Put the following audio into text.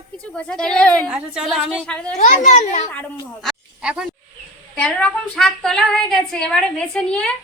কিছু গোছাতে হয়েছে। আচ্ছা চলো, আমি 10টা 10:30 আরম্ভ হবে। এখন 13 রকম শাক তোলা হয়ে গেছে, এবারে বেছে নিয়ে।